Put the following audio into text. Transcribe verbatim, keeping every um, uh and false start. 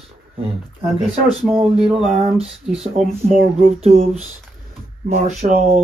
Mm, and okay. These are small little amps. These are more groove tubes, Marshall.